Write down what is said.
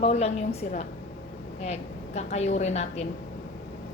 Lang yung sira. Kaya kakayurin natin.